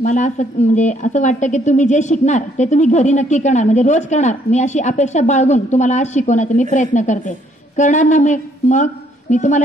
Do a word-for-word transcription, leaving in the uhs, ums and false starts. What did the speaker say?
मला असं म्हणजे असं वाटतं की तुम्ही जे शिकणार ते तुम्ही घरी नक्की करणार, म्हणजे रोज करणार. मी अशी अपेक्षा बाळगून तुम्हाला आज शिकवण्याचा मी प्रयत्न करते. करणार ना? मग मी तुम्हाला.